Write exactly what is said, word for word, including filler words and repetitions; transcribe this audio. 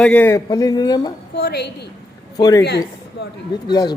అలాగే పల్లి నూనె Four eighty. Four eighty Bottle. With glass.